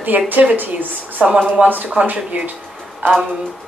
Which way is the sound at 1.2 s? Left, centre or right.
Right.